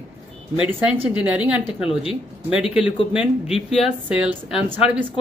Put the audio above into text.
Mediscience engineering and technology, medical equipment repair, sales and service.